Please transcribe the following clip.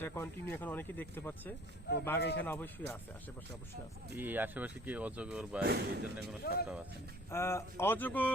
Continue এখন অনেকেই দেখতে পাচ্ছে। তো বাঘ এখানে অবশ্যই আছে, আশেপাশে অবশ্যই আছে। এই আশেপাশে কি অজগর বা এই ধরনের কোনো সাপ টাপ আছে নাকি? অজগর।